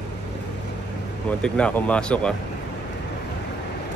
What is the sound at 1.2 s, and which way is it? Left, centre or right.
Speech, centre.